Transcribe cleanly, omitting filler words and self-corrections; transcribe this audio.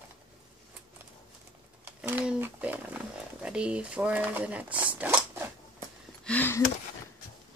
And bam, ready for the next step.